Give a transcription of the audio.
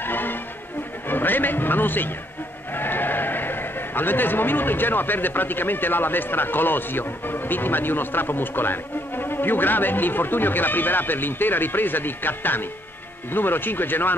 Preme ma non segna. Al 20° minuto il Genoa perde praticamente l'ala destra Colosio, vittima di uno strappo muscolare. Più grave l'infortunio che la priverà per l'intera ripresa di Cattani, il numero 5 genoano.